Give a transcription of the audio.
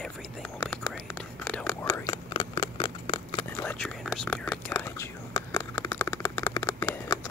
Everything will be great. Don't worry. And let your inner spirit guide you. And